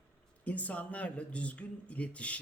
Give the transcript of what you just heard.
İnsanlarla düzgün iletişim.